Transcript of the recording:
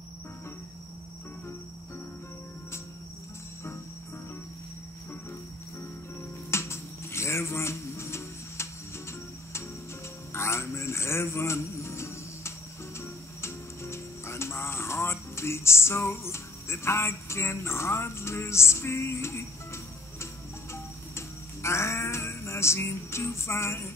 Heaven, I'm in heaven, and my heart beats so that I can hardly speak. And I seem to find.